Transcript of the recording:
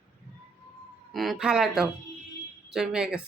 ফালাই দাও, জমে গেছে।